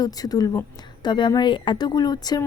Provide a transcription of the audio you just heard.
উচ্ছে তুলবো। তবে আমার এই এতগুলো উচ্ছের।